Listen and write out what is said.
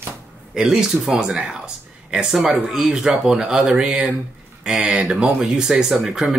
At least two phones in the house. And somebody will eavesdrop on the other end, and the moment you say something incriminating,